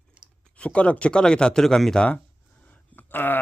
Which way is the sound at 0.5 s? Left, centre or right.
Left.